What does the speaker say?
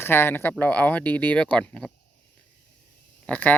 คานะครับ เราเอาให้ดีๆไว้ก่อนนะครับ ราคา